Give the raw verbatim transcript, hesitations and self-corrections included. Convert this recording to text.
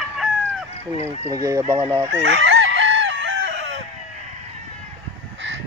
Ano, pinagyayabangan na ako eh.